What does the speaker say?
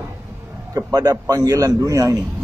kepada panggilan dunia ini.